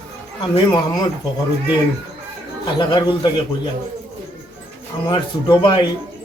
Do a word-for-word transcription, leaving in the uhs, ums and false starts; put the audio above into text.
আমি মোহাম্মদ ফখরুদ্দিন, এলাকারগুল থেকে কইয়া। আমার ছোটো ভাই।